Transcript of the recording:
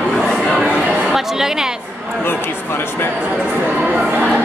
What you looking at? Loki's punishment.